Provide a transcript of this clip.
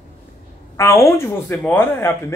Aonde você mora é a primeira.